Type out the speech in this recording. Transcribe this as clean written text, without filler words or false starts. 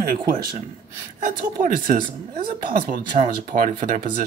A question. In a two-party system, is it possible to challenge a party for their position?